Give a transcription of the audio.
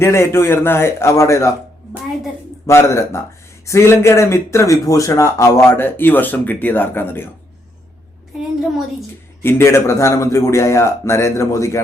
ഇന്ത്യയുടെ ഏറ്റവും ഉയർന്ന അവാർഡ് ഏതാ? ഭാരതരത്ന. ശ്രീലങ്കയുടെ മിത്രവിഭൂഷണ അവാർഡ് ഈ വർഷം കിട്ടിയത് ആർക്കാണെന്നറിയോ? നരേന്ദ്രമോദിജി. ഇന്ത്യയുടെ പ്രധാനമന്ത്രി കൂടിയായ നരേന്ദ്രമോദിക്കാണ്.